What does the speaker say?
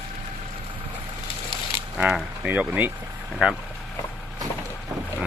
นี่ยกแบบนี้นะครับ